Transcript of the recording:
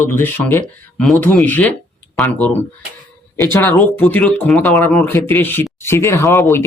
দুধের সঙ্গে মধু মিশিয়ে পান করুন। এছাড়া রোগ প্রতিরোধ ক্ষমতা বাড়ানোর ক্ষেত্রে শীতের হাওয়া বইতে।